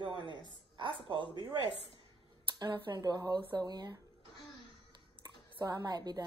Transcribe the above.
Doing this. I supposed to be resting. And I'm finna do a whole sew in. So I might be done.